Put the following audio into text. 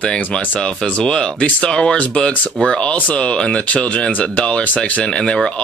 things myself as well. The Star Wars books were also in the children's dollar section, and they were